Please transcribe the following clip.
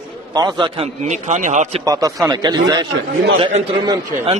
Պարոն Զաքարյան, մի քանի հարցի պատասխանեք, էլի ձեր Հիմա խնդրում եմ չէ։